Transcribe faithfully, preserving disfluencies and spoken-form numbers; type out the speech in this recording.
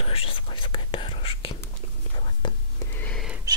Той же скользкой дорожке. Вот.